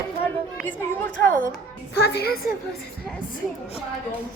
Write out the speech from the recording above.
Pardon, biz bir yumurta alalım. Patates patates.